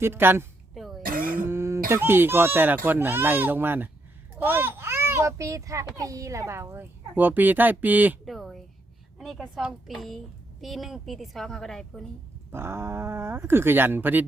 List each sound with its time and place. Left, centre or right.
0.0 s speech: right
0.7 s a sound: centre
1.5 s speech: right
4.4 s baby cry: right
5.4 s speech: right
7.2 s speech: right
8.2 s a woman's voice: centre
12.5 s speech: right